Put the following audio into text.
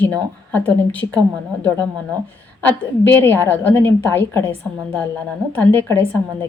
ಅಥವಾ ನಿಮ್ಮ ಚಿಕ್ಕಮ್ಮನೋ ದೊಡ್ಡಮ್ಮನೋ ಅಥವಾ ಬೇರೆ ಯಾರಾದರೂ, ಅಂದರೆ ನಿಮ್ಮ ತಾಯಿ ಕಡೆ ಸಂಬಂಧ ಅಲ್ಲ, ನಾನು ತಂದೆ ಕಡೆ ಸಂಬಂಧ.